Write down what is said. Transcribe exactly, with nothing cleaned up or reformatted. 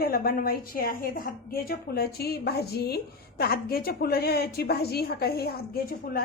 आपल्याला बनवायची आहे हादग्याच्या फुलाची भाजी. तर हादग्याच्या फुलाची भाजी हा काही हादग्याची फुलं.